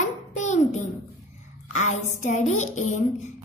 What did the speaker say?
Painting. I study in